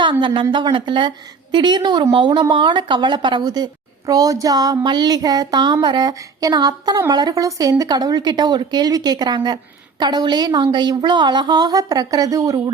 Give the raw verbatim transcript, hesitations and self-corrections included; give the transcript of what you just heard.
அந்த நந்தவனத்துல திடீர்னு ஒரு மௌனமான கவலை பரவுது. ரோஜா, மல்லிகை, தாமரை என அத்தனை மலர்களும் சேர்ந்து கடவுள்கிட்ட ஒரு கேள்வி கேட்குறாங்க. கடவுளே, நாங்கள் இவ்வளோ அழகாக பிறக்கிறது ஒரு.